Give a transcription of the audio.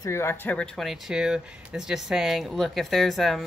Through October 22 is just saying, look, if there's